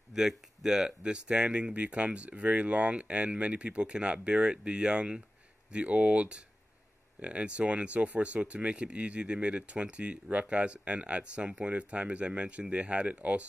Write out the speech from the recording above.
The standing becomes very long and many people cannot bear it, the young, the old, and so on and so forth. So to make it easy, they made it 20 rak'ahs, and at some point of time, as I mentioned, they had it also.